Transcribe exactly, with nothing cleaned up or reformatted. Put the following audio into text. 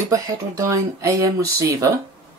Super Heterodyne A M receiver.